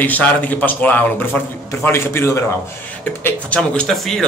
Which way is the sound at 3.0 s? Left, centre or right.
Left.